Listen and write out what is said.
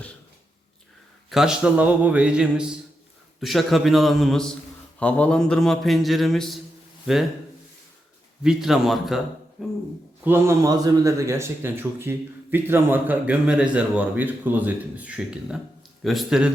Karşıda lavabo ve ecemiz, duşakabin alanımız, havalandırma penceremiz ve Vitra marka. Kullanılan malzemeler de gerçekten çok iyi. Vitra marka gömme rezervuarı bir klozetimiz şu şekilde. Gösterelim.